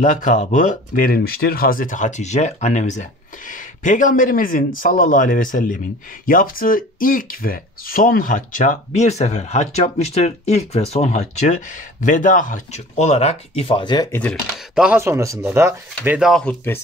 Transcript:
Lakabı verilmiştir Hazreti Hatice annemize. Peygamberimizin sallallahu aleyhi ve sellemin yaptığı ilk ve son hacca bir sefer hac yapmıştır. İlk ve son haccı veda haccı olarak ifade edilir. Daha sonrasında da veda hutbesi.